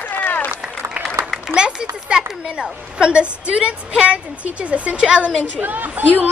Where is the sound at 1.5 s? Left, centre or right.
Right.